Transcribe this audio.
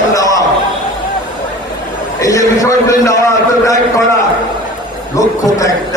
দেওয়া, এই যে বিসর্জন দেওয়া, আত্মত্যাগ করা, লক্ষ্য।